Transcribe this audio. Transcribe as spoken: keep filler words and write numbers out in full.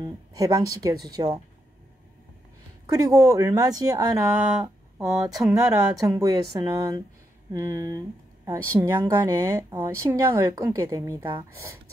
해방시켜 주죠. 그리고 얼마지 않아 어, 청나라 정부에서는 음, 어, 식량관에 어, 식량을 끊게 됩니다.